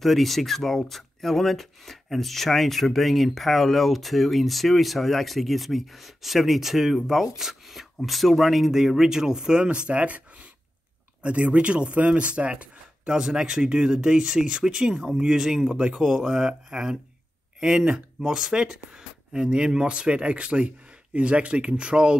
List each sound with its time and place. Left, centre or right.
0.0 s speech: centre; by 22.1 s right